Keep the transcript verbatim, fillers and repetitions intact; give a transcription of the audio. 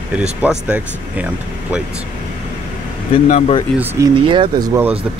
It is plus tax and plates. V I N number is in the ad, as well as the